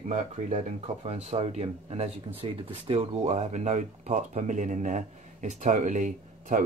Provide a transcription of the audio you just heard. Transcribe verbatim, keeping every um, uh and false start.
Mercury, lead and copper and sodium. And as you can see, the distilled water having no parts per million in there is totally, totally